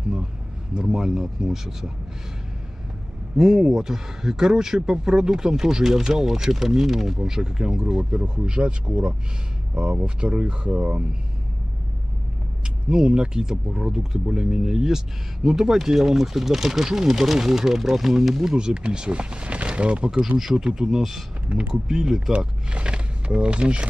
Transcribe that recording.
Нормально относятся. Вот. И, короче, по продуктам тоже я взял вообще по минимуму, потому что, как я вам говорю, во-первых, уезжать скоро, а во-вторых, ну, у меня какие-то продукты более-менее есть. Ну, давайте я вам их тогда покажу, но дорогу уже обратную не буду записывать. Покажу, что тут у нас мы купили. Так, значит,